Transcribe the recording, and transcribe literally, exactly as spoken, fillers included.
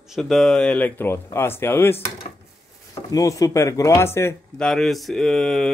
Și de electrod. Astea îs nu super groase, dar îs.